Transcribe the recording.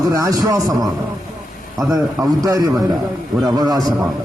അതൊരാശ്വാസമാണ്, അത് ഔദാര്യമല്ല, ഒരു അവകാശമാണ്.